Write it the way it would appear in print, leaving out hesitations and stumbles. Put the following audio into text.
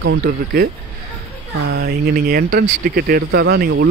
Counter இருக்குது. இங்கே நீங்கள் என்ட்ரன்ஸ் டிக்கெட் எடுத்தால் தான் நீங்கள் உள்ளே.